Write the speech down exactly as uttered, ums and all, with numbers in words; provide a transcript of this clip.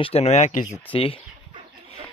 Niște noi achiziții.